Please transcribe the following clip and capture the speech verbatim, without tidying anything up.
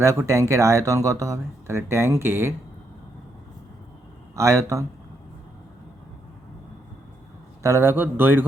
দেখো ট্যাঙ্কের আয়তন কত হবে? তাহলে ট্যাঙ্কের আয়তন, তাহলে দেখো দৈর্ঘ্য।